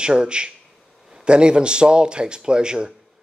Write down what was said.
Church, then even Saul takes pleasure.